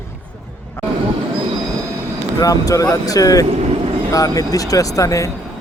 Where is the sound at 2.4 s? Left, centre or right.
Left.